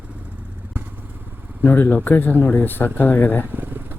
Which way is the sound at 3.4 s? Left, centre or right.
Right.